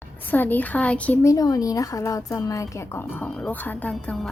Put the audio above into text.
สวัสดีค่ะ คลิปวิดีโอนี้นะคะ เราจะมาแกะกล่องของลูกค้าต่างจังหวัด